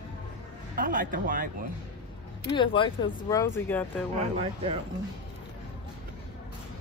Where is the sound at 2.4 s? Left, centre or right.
Centre.